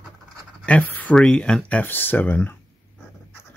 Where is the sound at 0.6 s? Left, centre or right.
Left.